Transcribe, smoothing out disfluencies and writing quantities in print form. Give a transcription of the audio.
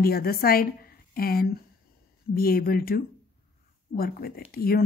The other side and be able to work with it. You don't